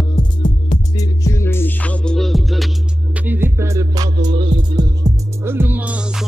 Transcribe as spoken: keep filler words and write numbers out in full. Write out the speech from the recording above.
Bir günün şadlığıdır, biri bərbadlığıdır. Ölüm.